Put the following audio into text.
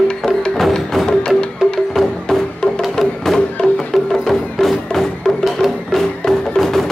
(no speech)